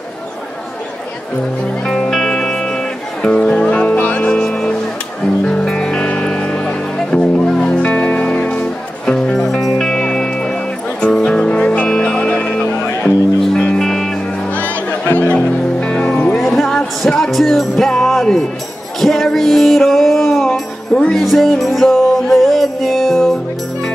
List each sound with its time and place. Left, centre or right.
1.9 s music: centre
14.5 s music: left
15.3 s music: centre